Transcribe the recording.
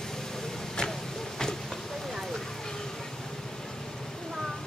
在哪里？是吗？